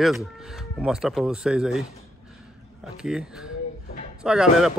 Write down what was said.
Beleza? Vou mostrar pra vocês aí. Aqui. Só a galera.